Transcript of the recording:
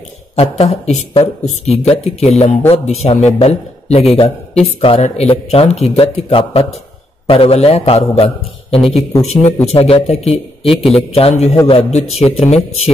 अतः इस पर उसकी गति के लंबवत दिशा में बल लगेगा। इस कारण इलेक्ट्रॉन की गति का पथ परवलयाकार होगा। यानी कि क्वेश्चन में पूछा गया था कि एक इलेक्ट्रॉन जो है वैद्युत क्षेत्र में